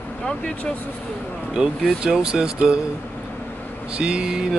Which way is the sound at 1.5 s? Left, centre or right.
Centre.